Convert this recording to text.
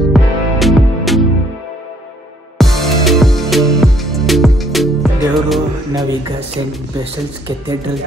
ದೇವರು, ನಾವೀಗ scent bezels cathedral.